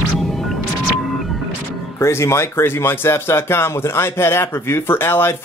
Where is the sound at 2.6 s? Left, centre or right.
Left.